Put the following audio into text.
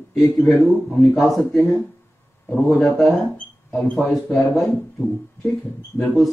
ए की वैल्यू हम निकाल सकते हैं, रो हो जाता है alpha square by 2, ठीक है, बिल्कुल।